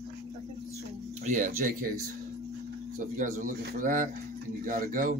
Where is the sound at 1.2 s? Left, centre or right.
Right.